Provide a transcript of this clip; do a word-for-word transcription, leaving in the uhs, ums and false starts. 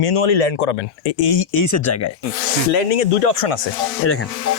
Manually land করাবেন এই- এই এইসের জায়গায়। ল্যান্ডিং এর দুইটা অপশন আছে, এই দেখেন।